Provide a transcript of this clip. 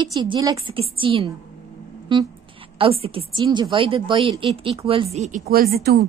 يديلك 16، أو 16 divided by 8 equals إيه؟ equals 2.